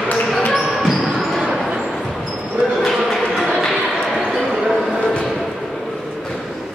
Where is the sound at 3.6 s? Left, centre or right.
Centre.